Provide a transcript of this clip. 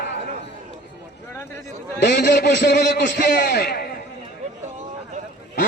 Danger poster मध्ये कुस्ती आहे.